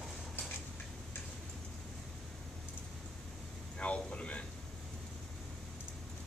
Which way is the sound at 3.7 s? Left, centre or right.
Centre.